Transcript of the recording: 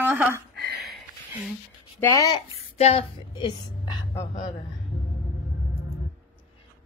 That stuff is, oh, hold on.